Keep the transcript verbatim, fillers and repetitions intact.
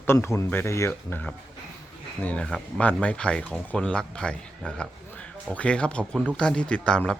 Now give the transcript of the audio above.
ต้นทุนไปได้เยอะนะครับ นี่นะครับ บ้านไม้ไผ่ของคนรักไผ่นะครับ โอเคครับ ขอบคุณทุกท่านที่ติดตามรับ